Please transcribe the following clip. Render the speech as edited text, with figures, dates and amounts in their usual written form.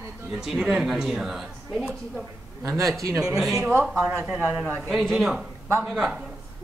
Y el chino, venga el chino también. Vení, chino. Andá, chino. ¿Querés ir vos? Ah, no, este no, no, Vení, chino. Vamos. Ven acá.